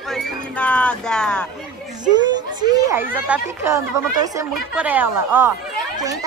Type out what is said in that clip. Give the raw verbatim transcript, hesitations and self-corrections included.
Foi eliminada. Gente, a Isa tá ficando. Vamos torcer muito por ela. Ó, quem tá